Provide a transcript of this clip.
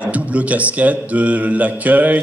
Double casquette de l'accueil.